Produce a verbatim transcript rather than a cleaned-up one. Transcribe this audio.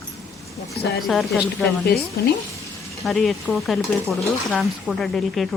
ఒకసారి కలుపుదామండి. కలిపేసుకుని. మరి ఎక్కువ కలిపేయకూడదు, ప్రాన్స్ కూడా డెలికేట్.